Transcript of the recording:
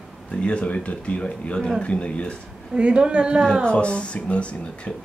The ears are very dirty, right? You all didn't clean the ears. You don't allow. They cause sickness in the cat.